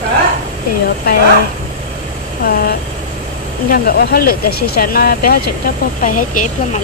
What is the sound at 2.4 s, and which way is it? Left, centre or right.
Speech, left.